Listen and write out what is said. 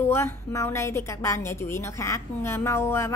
Màu này thì các bạn nhớ chú ý nó khác màu.